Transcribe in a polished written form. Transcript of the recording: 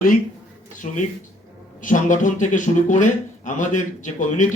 শ্রমিক সংগঠন থেকে শুরু করে আমাদের যে কমিউনিটি।